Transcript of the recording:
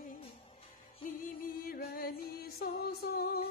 Mi mi re mi so so.